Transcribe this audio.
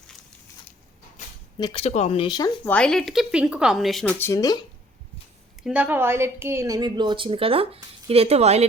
Next combination వాయిలెట్కి pink combination వచ్చింది. ఇందాక వాయిలెట్కి navy blue వచ్చింది కదా, ఇదైతే వాయిలెట్.